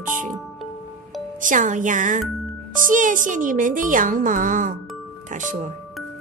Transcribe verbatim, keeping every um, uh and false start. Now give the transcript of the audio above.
群。小羊，谢谢你们的羊毛，他说。